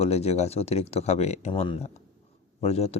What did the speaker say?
বলে যে গাছ অতিরিক্ত খাবে এমন না। পর্যাপ্ত।